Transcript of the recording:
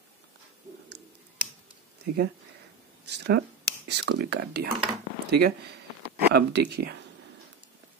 ठीक है, इस तरह इसको भी काट दिया। ठीक है, अब देखिए।